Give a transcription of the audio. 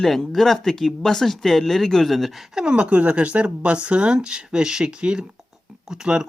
Graftaki basınç değerleri gözlenir. Hemen bakıyoruz arkadaşlar. Basınç ve şekil kutular.